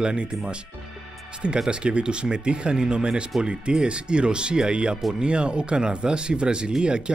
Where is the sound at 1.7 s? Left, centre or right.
Right.